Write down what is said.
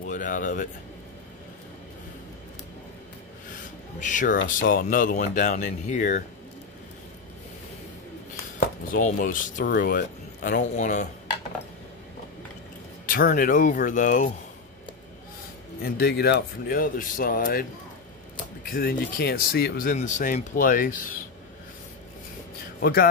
Wood out of it. I'm sure I saw another one down in here. I was almost through it. I don't want to turn it over though and dig it out from the other side, because then you can't see it was in the same place. Well, guys,